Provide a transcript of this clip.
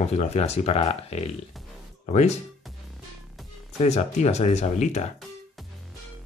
Configuración así para el... ¿Lo veis? Se desactiva, se deshabilita.